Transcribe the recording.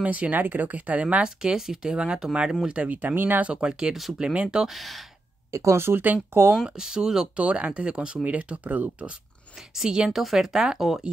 Mencionar, y creo que está de más, que si ustedes van a tomar multivitaminas o cualquier suplemento, consulten con su doctor antes de consumir estos productos. Siguiente oferta o